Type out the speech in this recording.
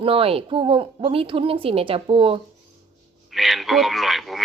น้อย ผู้บ่มีทุนจังซี่แหมจ้ะปู่ แม่น ผู้งบน้อย ผู้ม